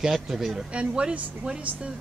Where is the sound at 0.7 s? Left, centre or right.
Centre.